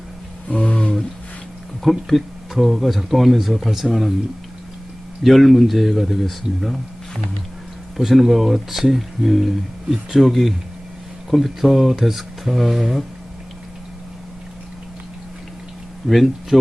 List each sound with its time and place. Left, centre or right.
0.4 s roaring cats: left
1.8 s speech: centre
5.2 s speech: centre
7.9 s speech: centre
16.0 s speech: centre